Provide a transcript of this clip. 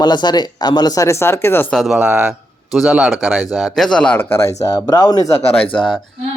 आम्हाला सारे सारखेच असतात बाळा. तुझा लाड करायचा, त्याचा लाड करायचा, ब्राउनीचा करायचा.